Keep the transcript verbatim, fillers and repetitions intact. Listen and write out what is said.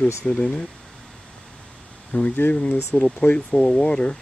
Interested in it. And we gave him this little plate full of water.